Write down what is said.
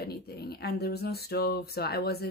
Anything, and there was no stove, so I wasn't.